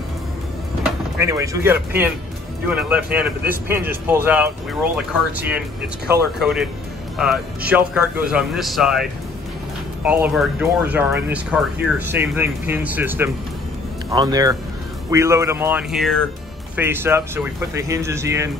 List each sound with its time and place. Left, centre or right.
1.2 s speech: centre
10.0 s speech: centre